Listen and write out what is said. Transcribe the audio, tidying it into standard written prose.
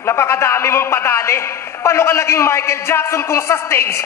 Napakadami mong padali. Paano ka naging Michael Jackson kung sa stage?